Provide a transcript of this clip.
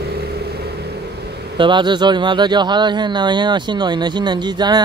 这把这手里面的就好到现在，现在新罗的新能机站。